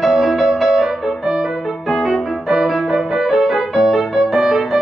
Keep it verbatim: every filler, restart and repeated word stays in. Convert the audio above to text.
(no speech)